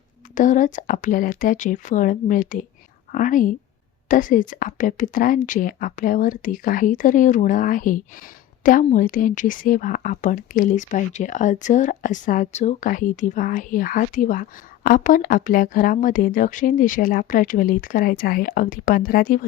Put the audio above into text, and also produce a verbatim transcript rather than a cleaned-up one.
तरच आपल्याला त्याचे फळ मिळते. आणि तसेच आपल्या पितरांचे आपल्यावरती काहीतरी ऋण आहे, त्यामुळे त्यांची सेवा आपण केलीच पाहिजे. जर असा जो काही दिवा आहे हा दिवा आपण आपल्या घरामध्ये दक्षिण दिशेला प्रज्वलित करायचा आहे. अगदी पंधरा दिवस.